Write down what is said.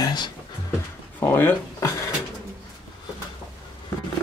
For you.